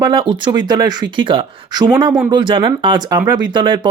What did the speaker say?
বালা উচ্চ বিদ্যালয়ের শিক্ষিকা সুমনা মণ্ডল জানান, আজ আমরা বিদ্যালয়ের